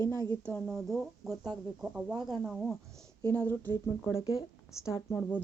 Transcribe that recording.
ಏನಾಗಿತ್ತು ಅನ್ನೋದು ಗೊತ್ತಾಗಬೇಕು. ಅವಾಗ ನಾವು ಏನಾದರೂ ಟ್ರೀಟ್ಮೆಂಟ್ ಕೊಡೋಕ್ಕೆ ಸ್ಟಾರ್ಟ್ ಮಾಡ್ಬೋದು.